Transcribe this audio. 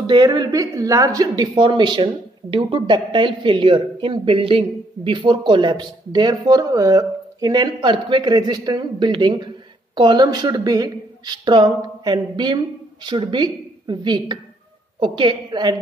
There will be large deformation due to ductile failure in building before collapse. Therefore, in an earthquake resistant building, column should be strong and beam should be weak. Okay, and